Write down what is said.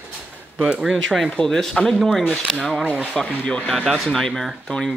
But we're gonna try and pull this. I'm ignoring this for now. I don't wanna fucking deal with that. That's a nightmare. Don't even.